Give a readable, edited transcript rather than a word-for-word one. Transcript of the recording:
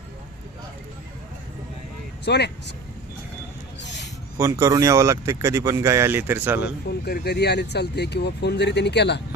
सोन्या. फोन करून यावं लागतं, कधी पण गाय आली तरी चालेल. फोन कर, कधी आले चालते किंवा फोन जरी त्यांनी केला.